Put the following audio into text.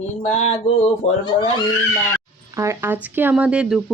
মা গো ফরফরানি মা। আর আজকে আমাদের দুপুর।